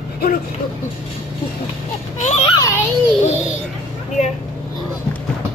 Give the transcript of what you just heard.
Oh no. Yeah.